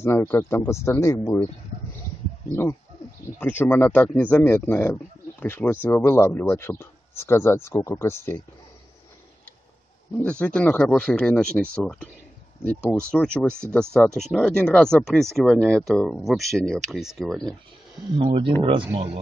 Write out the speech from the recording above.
Знаю, как там в остальных будет. Ну, причем она так незаметная. Пришлось его вылавливать, чтобы сказать, сколько костей. Ну, действительно хороший рыночный сорт. И по устойчивости достаточно. Один раз опрыскивание — это вообще не опрыскивание. Ну, один раз мало.